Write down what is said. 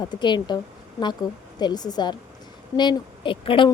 బతుకేంటో నాకు తెలుసు సార్. నేను ఎక్కడ.